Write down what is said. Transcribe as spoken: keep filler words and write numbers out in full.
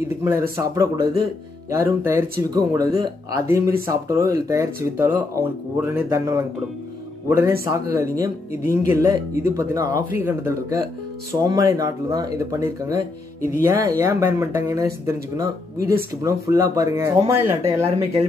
இதுக்கு மேலே யாரும் சாப்பிடக்கூடாது, யாரும் தயாரித்து விற்கவும் கூடாது. அதேமாரி சாப்பிட்டாலோ இல்லை தயாரித்து விற்றாலோ அவங்களுக்கு உடனே தண்டனை வழங்கப்படும். உடனே சாக்காகாதீங்க. இது இங்கே இல்லை, இது பார்த்தீங்கன்னா ஆப்பிரிக்கா கண்டத்தில் இருக்க சோமாலி நாட்டில் தான் இதை பண்ணியிருக்காங்க. இது ஏன் ஏன் பேன் பண்ணிட்டாங்க என்ன தெரிஞ்சுக்கணும். வீடியோ ஸ்கிப் பண்ணாம ஃபுல்லாக பாருங்க. சோமாலி நாட்டை எல்லாருமே கேள்வி.